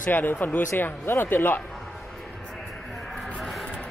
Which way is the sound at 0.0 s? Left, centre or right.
Left.